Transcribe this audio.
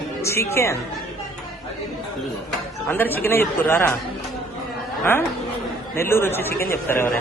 Chicken అందరు చికెనే చెప్తున్నారా? నెల్లూరు వచ్చి చికెన్ చెప్తారు ఎవరైనా?